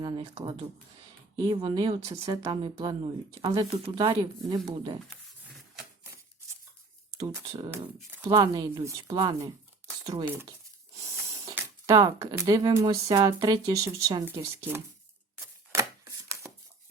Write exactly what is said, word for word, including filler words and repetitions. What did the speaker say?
На них кладу. І вони оце це там і планують. Але тут ударів не буде. Тут е, плани йдуть, плани строять. Так, дивимося третій Шевченківський.